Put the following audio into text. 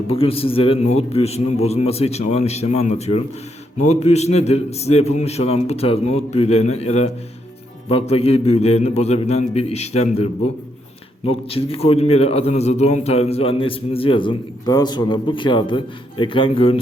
Bugün sizlere nohut büyüsünün bozulması için olan işlemi anlatıyorum. Nohut büyüsü nedir? Size yapılmış olan bu tarz nohut büyülerini ya da baklagil büyülerini bozabilen bir işlemdir bu. Çizgi koyduğum yere adınızı, doğum tarihinizi ve anne isminizi yazın. Daha sonra bu kağıdı ekran görüntüsü